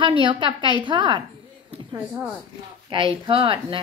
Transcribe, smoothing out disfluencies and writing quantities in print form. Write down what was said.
ข้าวเหนียวกับไก่ทอด ไก่ทอด ไก่ทอดนะ